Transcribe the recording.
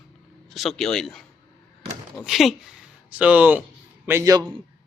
Suzuki oil. Okay. So, medyo